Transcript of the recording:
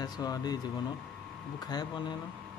আছোঁ আৰু দেই জীৱনত। এইবোৰ খায়ে পোৱা নাই ন।